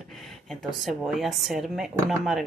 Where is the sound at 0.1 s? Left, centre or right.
Centre.